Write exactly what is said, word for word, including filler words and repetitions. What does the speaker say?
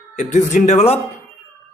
If this gene develop,